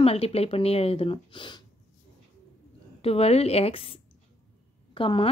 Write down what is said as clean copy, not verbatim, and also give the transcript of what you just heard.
Multiply பண்ணி எழுதணும். 12x,